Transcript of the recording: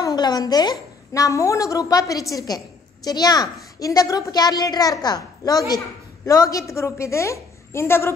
உங்களை வந்து நான் 3 குரூப்பாக பிரிச்சிருக்கேன். சரியா? இந்த குரூப்புக்கு யார் லீடராக இருக்கா? லோகித். லோகித் குரூப் இது. இந்த குரூப்.